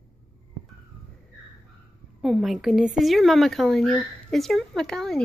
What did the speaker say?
Oh my goodness, is your mama calling you? Is your mama calling you?